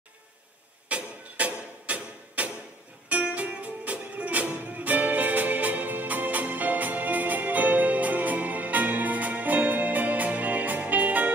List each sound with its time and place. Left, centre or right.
0.8 s music: right